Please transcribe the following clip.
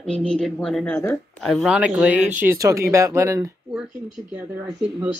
Needed one another. Ironically, she's talking about Lennon working together. I think most.